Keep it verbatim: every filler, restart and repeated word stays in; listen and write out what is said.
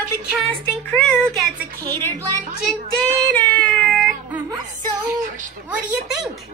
The cast and crew gets a catered lunch and dinner. Mm-hmm. So, what do you think?